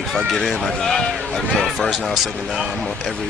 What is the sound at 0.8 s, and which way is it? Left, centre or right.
Speech, centre.